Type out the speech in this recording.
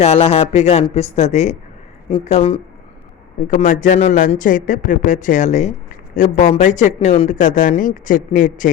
చాలా హ్యాపీగా అనిపిస్తుంది. ఇంకా ఇంకా మధ్యాహ్నం లంచ్ అయితే ప్రిపేర్ చేయాలి. ఇక బొంబాయి చట్నీ ఉంది కదా అని చట్నీ.